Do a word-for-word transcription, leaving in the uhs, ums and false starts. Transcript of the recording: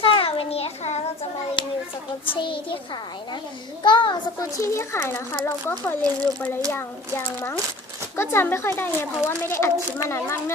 ค่ะวันนี้นะคะเราจะมารีวิวสกุชชี่ที่ขายนะ ก็สกุชชี่ที่ขายนะคะ เราก็เคยรีวิวไปแล้วยังยังมั้ง ก็จำไม่ค่อยได้ไงเพราะว่าไม่ได้อัดคลิปมานานมากเนื่อง